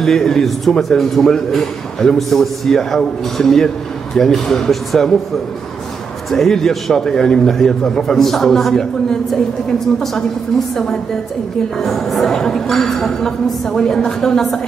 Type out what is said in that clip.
اللي زدتوا مثلا أنتم على مستوى السياحة والتنمية، يعني باش تساهموا في التأهيل ديال الشاطئ، يعني من ناحية الرفع من مستوى السياحة. ان شاء الله غادي يكون التأهيل في 2018 غادي يكون في المستوى، هذا التأهيل ديال السائح غادي يكون تبارك الله في المستوى، لأن خداو نصائح.